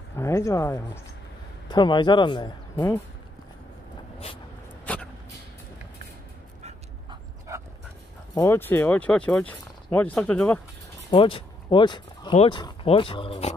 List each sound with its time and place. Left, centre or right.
0.1 s speech: centre
4.9 s vehicle: centre
8.4 s speech: centre
11.1 s speech: left